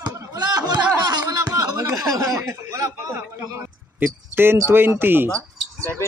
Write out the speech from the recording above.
Wala pa. 15-20.